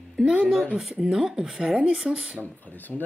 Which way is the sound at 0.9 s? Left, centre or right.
Centre.